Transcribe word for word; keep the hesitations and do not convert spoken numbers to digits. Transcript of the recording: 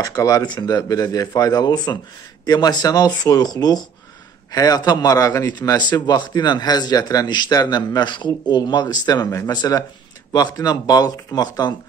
Başqaları üçün də belə deyək, faydalı olsun. Emosional soyuqluq, həyata marağın itməsi, vaxtilə həzz gətirən işlərlə məşğul olmaq istəməmək. Məsələ, vaxtilə balıq tutmaqdan.